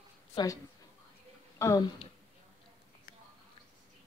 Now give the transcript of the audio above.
Sorry.